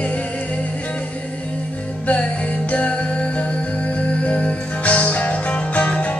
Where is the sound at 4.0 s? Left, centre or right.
Left.